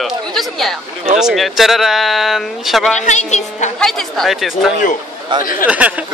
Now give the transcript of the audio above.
요조숙녀요. 요조숙녀 짜라란 샤방. 하이틴 스타. 하이틴 스타. 하이틴 스타. 공유.